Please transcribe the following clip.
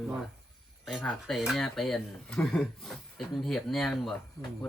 ไปภาคใต้เนี่ยไปอัน ไปกรุงเทพเนี่ยมันบ่